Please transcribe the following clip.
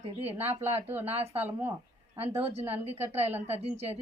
ఇది నా ప్లాటు, నా స్థలము అని దౌర్జన్యానికి కట్రాయిలంతా దించేది.